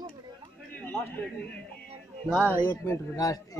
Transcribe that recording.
ना, 1 minute last.